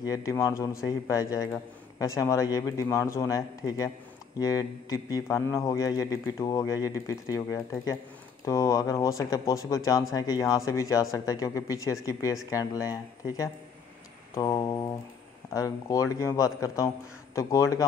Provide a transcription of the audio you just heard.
ये demand zone से ही पाया जाएगा। वैसे हमारा ये भी डिमांड जोन है, ठीक है। ये DP1 हो गया, ये DP2 हो गया, ये DP3 हो गया, ठीक है। तो अगर हो सकता है पॉसिबल चांस है कि यहाँ से भी जा सकता है, क्योंकि पीछे इसकी बेस कैंडलें हैं, ठीक है। तो गोल्ड की मैं बात करता हूँ तो गोल्ड का।